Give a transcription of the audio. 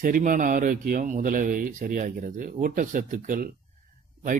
செரிமான ஆரோக்கியம் முதலியவை சரியாகிறது. ஊட்டச்சத்துக்கள்.